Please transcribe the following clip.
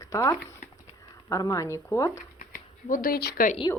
Нектар, Armani Code, водичка і.